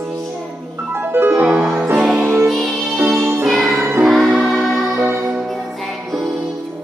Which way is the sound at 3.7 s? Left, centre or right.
Right.